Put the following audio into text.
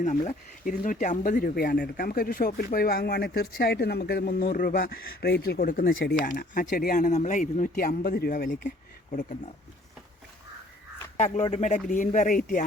നമ്മൾ 250 രൂപയാണ് എടുക്കുക. നമുക്കൊരു ഷോപ്പിൽ പോയി വാങ്ങുവാണെങ്കിൽ തീർച്ചയായിട്ടും നമുക്കിത് 300 രൂപ റേറ്റിൽ കൊടുക്കുന്ന ചെടിയാണ്. ആ ചെടിയാണ് നമ്മൾ 250 രൂപ വിലയ്ക്ക് കൊടുക്കുന്നത്. അഗ്ലോണിമയുടെ ഗ്രീൻ വെറൈറ്റിയാണ്.